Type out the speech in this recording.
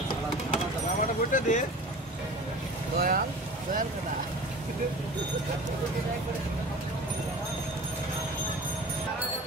আমারটা বইটা দে। দয়াল দয়াল কথা।